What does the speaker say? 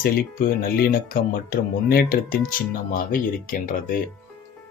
செழிப்பு, நல்லிணக்கம் மற்றும் முன்னேற்றத்தின் சின்னமாக இருக்கின்றது.